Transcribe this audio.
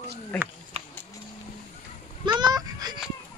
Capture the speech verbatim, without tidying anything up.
Ay. Mama.